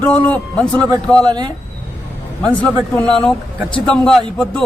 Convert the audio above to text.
రోజులు మనసులో పెట్టుకోవాలని మనసులో పెట్టుకున్నాను. ఖచ్చితంగా ఈ పొద్దు.